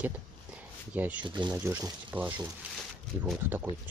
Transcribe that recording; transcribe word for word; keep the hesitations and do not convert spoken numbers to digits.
Я еще для надежности положу его вот в такой.